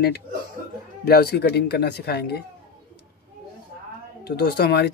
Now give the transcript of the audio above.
Net blouse की cutting करना सिखाएंगे। तो दोस्तों हमारी।